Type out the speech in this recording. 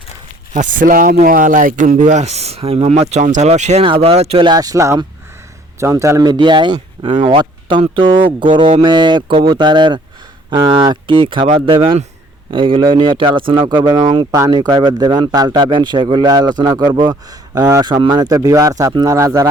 আসসালামু আলাইকুম ভিউয়ার্স, আমি মোহাম্মদ চঞ্চল হোসেন আবারও চলে আসলাম চঞ্চল মিডিয়ায়। অত্যন্ত গরমে কবুতরের কি খাবার দেবেন এগুলো নিয়ে একটু আলোচনা করবো এবং পানি কয়বার দেবেন, পাল্টাবেন, সেগুলো আলোচনা করব। সম্মানিত ভিউয়ার্স, আপনারা যারা